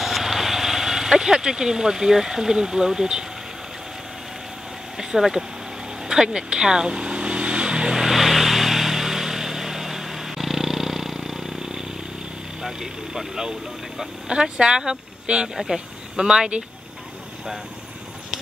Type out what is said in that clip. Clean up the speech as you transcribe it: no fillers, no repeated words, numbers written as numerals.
I can't drink any more beer. I'm getting bloated. I feel like a pregnant cow. Ta nghĩ cũng còn lâu lắm đấy con. À, xa không? Đi, ok. Mà mai đi. Xa.